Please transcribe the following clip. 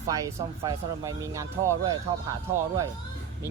ไฟซ่อมไฟซ่อมไฟมีงานท่อด้วยท่อผ่าท่อด้วยมี